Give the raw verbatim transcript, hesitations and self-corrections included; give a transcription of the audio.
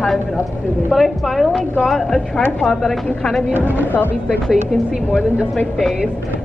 Haven't been up to. But I finally got a tripod that I can kind of use as a selfie stick so you can see more than just my face.